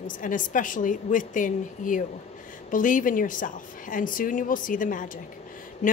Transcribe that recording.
And especially within you. Believe in yourself, and soon you will see the magic.